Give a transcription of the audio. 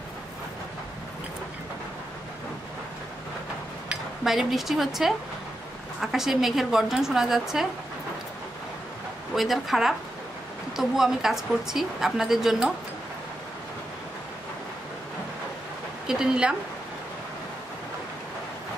বাইরে বৃষ্টি হচ্ছে, আকাশে মেঘের গর্জন শোনা যাচ্ছে, ওয়েদার খারাপ, তবুও আমি কাজ করছি আপনাদের জন্য। কেটে নিলাম।